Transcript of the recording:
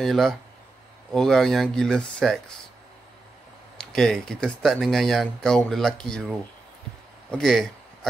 Ialah orang yang gila seks. Okay, kita start dengan yang kaum lelaki dulu. Okay.